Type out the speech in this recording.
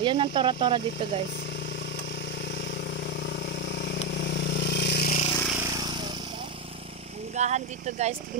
Yan ang tora-tora dito, guys. Manggahan dito, guys.